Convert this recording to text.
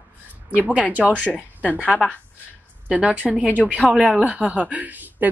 也不敢浇水，等它吧，等到春天就漂亮了。等。